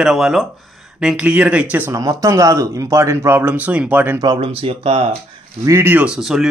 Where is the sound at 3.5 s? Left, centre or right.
Right.